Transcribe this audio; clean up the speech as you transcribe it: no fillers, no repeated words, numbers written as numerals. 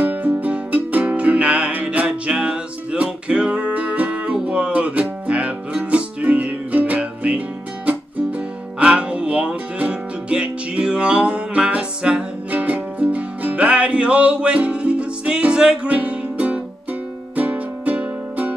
Tonight I just don't care what happens to you and me. I wanted to get you on my side, but you always disagree.